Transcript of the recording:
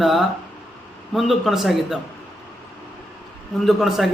ముందు కొనసాగిద్దాం.